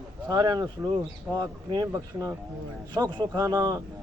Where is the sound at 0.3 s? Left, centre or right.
Centre.